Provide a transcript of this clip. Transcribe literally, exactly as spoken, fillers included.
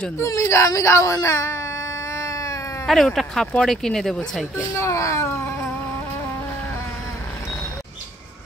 তুমি আমি খাবো না। আরে ওটা খা, পরে কিনে দেবো সাইকেল। না।